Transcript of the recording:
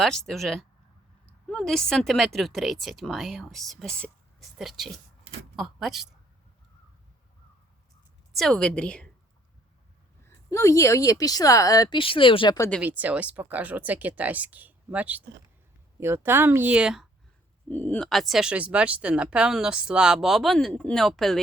Бачите, вже, ну, десь сантиметрів 30 має. Ось стирчить. О, бачите? Це у відрі. Ну, є, пішли вже, подивіться, ось покажу. Це китайський. Бачите? І отам є. Ну, а це щось, бачите, напевно, слабо, або не опили.